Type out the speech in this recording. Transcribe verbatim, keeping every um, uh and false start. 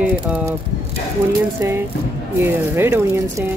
Onions हैं, ये red onions हैं।